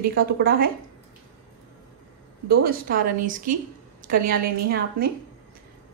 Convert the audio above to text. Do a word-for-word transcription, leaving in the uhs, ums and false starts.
का टुकड़ा है, दो स्टार अनीस की कलियां लेनी है आपने।